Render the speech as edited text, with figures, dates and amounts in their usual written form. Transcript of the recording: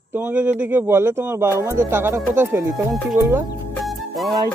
তোমাকে যদি কেউ বলে তোমার বাবা মা যে টাকাটা কোথায় ফেলি, তখন কি বলবা? ভাই।